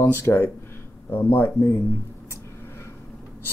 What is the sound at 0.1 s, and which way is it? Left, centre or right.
Speech, left.